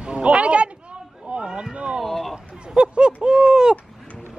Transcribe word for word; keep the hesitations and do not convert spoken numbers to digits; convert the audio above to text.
And again. Oh no.